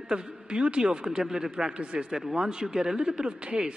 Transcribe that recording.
The beauty of contemplative practice is that once you get a little bit of taste.